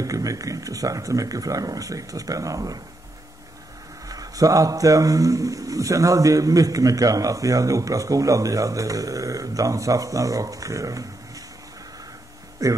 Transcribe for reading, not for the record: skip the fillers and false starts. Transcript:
Mycket, mycket intressant och mycket framgångsrikt och spännande. Så att sen hade vi mycket, mycket annat. Vi hade operaskolan, vi hade dansaftnar och